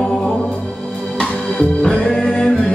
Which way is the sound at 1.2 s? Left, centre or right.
Centre.